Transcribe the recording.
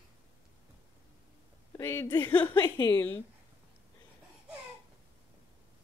What are you doing?